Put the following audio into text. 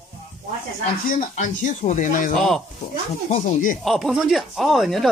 安琪呢？安琪出的那种蓬松剂。哦，蓬松剂。哦，您这。